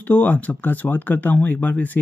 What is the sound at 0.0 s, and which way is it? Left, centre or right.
Speech, left.